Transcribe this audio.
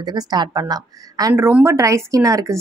Start பண்ணலாம். And ரொம்ப try ஸ்கின்னாக இருக்குது.